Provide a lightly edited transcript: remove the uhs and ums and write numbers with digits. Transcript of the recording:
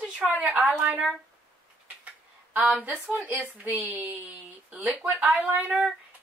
To try their eyeliner. This one is the liquid eyeliner.